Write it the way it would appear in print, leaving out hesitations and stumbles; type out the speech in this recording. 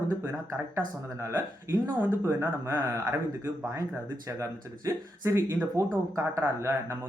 வந்து பார்த்தீங்கன்னா கரெக்ட்டா சொன்னதுனால, இன்னும் வந்து பார்த்தீங்கன்னா நம்ம அரவிந்துக்கு பயங்கர அதிர்ச்சியாக ஆரம்பிச்சிருச்சு. சரி இந்த ஃபோட்டோ காட்டுறார்ல, நம்ம.